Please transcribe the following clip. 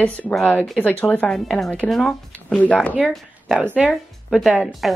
This rug is like totally fine and I like it and all. When we got here, that was there, but then I